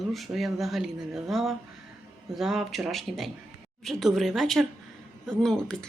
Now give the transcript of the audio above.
Що я взагалі не в'язала за вчорашній день. Вже добрий вечір. Знову.